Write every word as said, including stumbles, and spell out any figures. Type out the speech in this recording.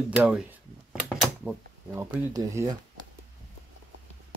Doughy. Now I'll put it down here.